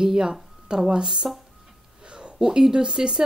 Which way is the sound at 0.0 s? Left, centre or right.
Right.